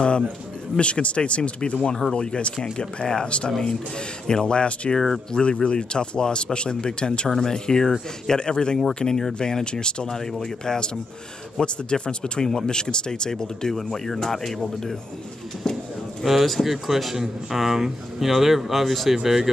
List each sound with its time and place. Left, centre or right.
0.7 s a man's voice: left; by 19.5 s centre